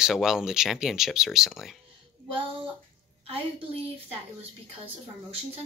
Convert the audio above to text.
So well in the championships recently? Well, I believe that it was because of our motion sensor.